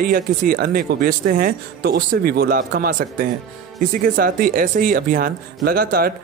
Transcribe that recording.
या किसी अन्य को बेचते हैं तो उससे भी वो लाभ कमा सकते हैं। इसी के साथ ही ऐसे ही अभियान लगातार।